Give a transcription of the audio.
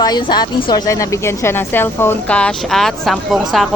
Ayon sa ating source ay nabigyan siya ng cellphone, cash at 10 sako.